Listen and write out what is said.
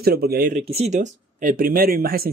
Porque hay requisitos. El primero y más